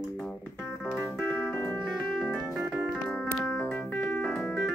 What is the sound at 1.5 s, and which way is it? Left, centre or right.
Music, left.